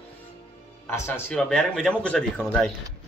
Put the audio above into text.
A San Siro a Bergamo, vediamo cosa dicono, dai.